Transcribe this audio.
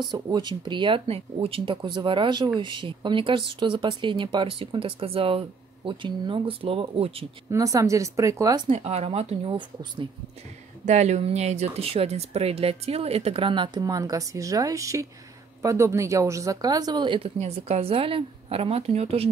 Очень приятный, очень такой завораживающий. Вам не кажется, что за последние пару секунд я сказала очень много слова «очень»? Но на самом деле спрей классный, а аромат у него вкусный. Далее у меня идет еще один спрей для тела. Это гранат и манго освежающий. Подобный я уже заказывала, этот мне заказали. Аромат у него тоже